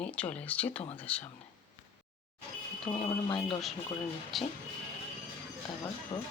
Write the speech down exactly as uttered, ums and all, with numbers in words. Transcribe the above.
নিয়ে চলে এসেছি তোমাদের সামনে। প্রথমে আমরা মায়ের দর্শন করে নিচ্ছি, তারপর পুরো।